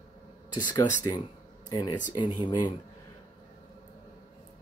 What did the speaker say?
Disgusting, and it's inhumane.